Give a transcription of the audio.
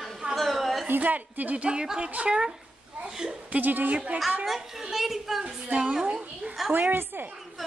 Louis. You got, did you do your picture? Did you do your picture? I like your ladybug. No? Where is it?